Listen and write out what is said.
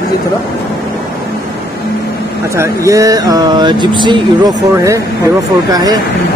थोड़ा। अच्छा, ये जिप्सी यूरो 4 है, यूरो 4 का है।